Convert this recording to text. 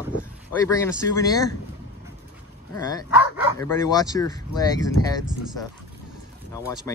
Oh, you bringing a souvenir? All right. Everybody watch your legs and heads and stuff. And I'll watch my